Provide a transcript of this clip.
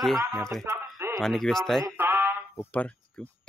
ये यहाँ पे पानी की व्यवस्था है ऊपर।